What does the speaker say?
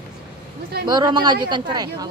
Baru mengajukan cerai.